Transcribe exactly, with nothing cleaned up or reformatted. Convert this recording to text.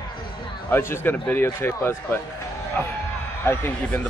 I was just gonna videotape us, but I think even the